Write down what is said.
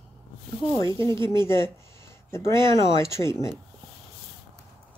Oh, you're going to give me the brown eye treatment.